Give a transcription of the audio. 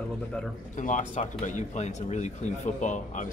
A little bit better. And Locke's talked about you playing some really clean football. Obviously.